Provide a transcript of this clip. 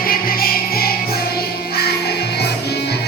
कलेचे कोणी उपासक कोणी.